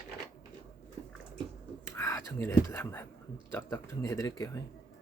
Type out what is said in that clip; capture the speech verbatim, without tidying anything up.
아, 정리를 해도 한번 짝짝 정리해 드릴게요.